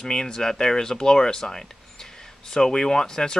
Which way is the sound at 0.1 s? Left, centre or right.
Centre.